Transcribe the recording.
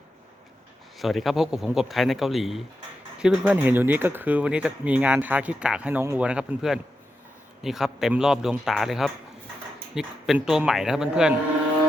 สวัสดีครับพบกับผมกบไทยในเกาหลี ที่เพื่อนๆเห็นอยู่นี้ก็คือวันนี้จะมีงานทาขี้กากให้น้องวัวนะครับเพื่อนๆนี่ครับเต็มรอบดวงตาเลยครับ นี่เป็นตัวใหม่นะครับเพื่อนๆ